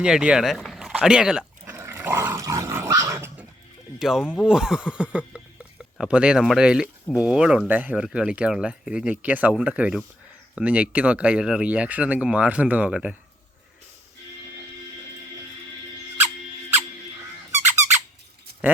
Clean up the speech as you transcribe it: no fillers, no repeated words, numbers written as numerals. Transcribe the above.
അടിയാണ്, അടിയാക്കല്ല ജമ്പു. അപ്പോൾ അതേ നമ്മുടെ കയ്യിൽ ബോളുണ്ട് ഇവർക്ക് കളിക്കാനുള്ള. ഇത് ഞെക്കിയ സൗണ്ടൊക്കെ വരും. ഒന്ന് ഞെക്കി നോക്കാം, ഇവരുടെ റിയാക്ഷൻ എന്തെങ്കിലും മാറുന്നുണ്ടോ നോക്കട്ടെ.